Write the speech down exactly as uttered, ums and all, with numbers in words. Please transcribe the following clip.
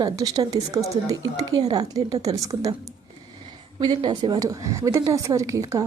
అదృష్టాన్ని తీసుకొస్తుంది. ఇంతకీ ఆ రాశులు ఏంటో తెలుసుకుందాం. మిథున రాశి వారు. మిథున రాశి వారికి యొక్క.